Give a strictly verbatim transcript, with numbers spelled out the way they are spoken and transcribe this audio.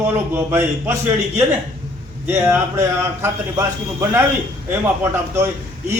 ઓલો ભાઈ પસેડી ગયા ને, જે આપણે આ ખાતરની બાસકીનું બનાવી એમાં પટ આપતો હોય. એ.